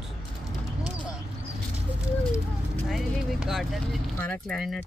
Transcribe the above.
Finally we got that. हमारा clarinet.